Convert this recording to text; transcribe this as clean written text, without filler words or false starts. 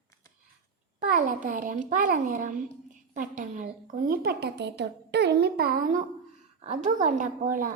പലതരം പല നിറം പട്ടങ്ങൾ കുഞ്ഞിപ്പട്ടത്തെ തൊട്ടുരുമ്മി പറന്നു. അതു കണ്ടപ്പോൾ.